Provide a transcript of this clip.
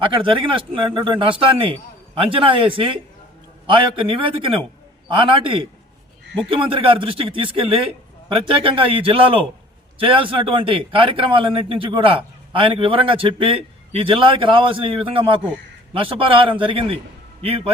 అక్కడ జరిగినటువంటి నష్టాన్ని అంచనా వేసి ఆ యొక్క నివేదికను ఆనాటి ముఖ్యమంత్రి గారి దృష్టికి తీసుకెళ్లి ప్రత్యేకంగా ఈ జిల్లాలో చేయాల్సినటువంటి కార్యక్రమాలన్నింటి నుంచి కూడా ఆయనకు వివరంగా చెప్పి ఈ జిల్లాకి రావాల్సిన ఈ విధంగా మాకు నష్టపరిహారం జరిగింది, ఈ